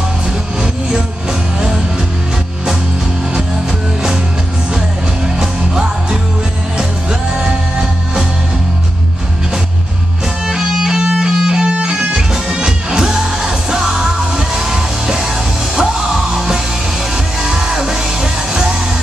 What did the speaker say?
To me again. Never even say I'd do anything. This time next year, I'll be married and then.